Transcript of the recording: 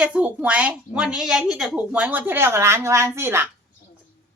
จะถูกหวยงวดนี้ยายที่จะถูกหวยงวดที่แล้วกับร้านก็ว่างสิล่ะ